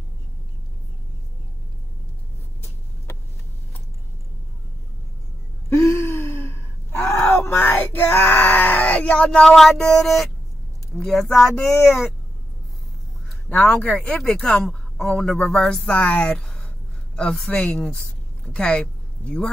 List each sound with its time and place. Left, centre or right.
5.7 s gasp: left
7.2 s screaming: left; by 9.5 s centre
9.6 s a sound: centre
11.0 s speech: centre
11.5 s speech: left
13.5 s a woman's voice: left
18.0 s a sound: centre